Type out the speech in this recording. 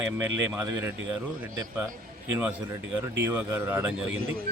MLA Madhavi Reddy గారు, రెడ్డెప్ప శ్రీనివాసరెడ్డి గారు, DO గారు రావడం జరిగింది.